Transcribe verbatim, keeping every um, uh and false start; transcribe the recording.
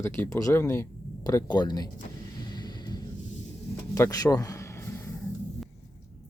Такий поживний, прикольний. Так що.